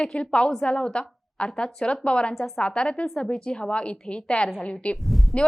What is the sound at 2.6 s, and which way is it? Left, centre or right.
A woman's voice, left.